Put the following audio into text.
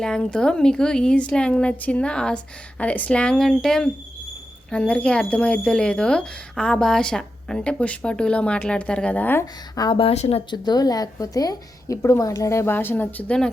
స్లాంగ్తో మీకు ఈ స్లాంగ్ నచ్చిందా? అదే స్లాంగ్ అంటే అందరికీ అర్థమైద్దో లేదో, ఆ భాష అంటే పుష్ప 2లో మాట్లాడతారు కదా, ఆ భాష నచ్చుద్దో లేకపోతే ఇప్పుడు మాట్లాడే భాష నచ్చుద్దో నాకు.